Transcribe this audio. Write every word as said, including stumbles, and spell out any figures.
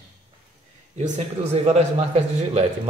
Eu sempre usei várias marcas de gilete.